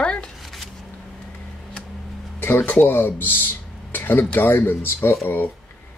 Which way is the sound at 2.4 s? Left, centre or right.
Left.